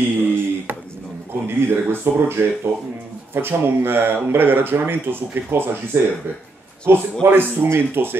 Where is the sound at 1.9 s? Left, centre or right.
Right.